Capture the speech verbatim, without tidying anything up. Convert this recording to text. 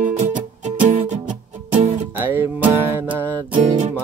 A minor, D.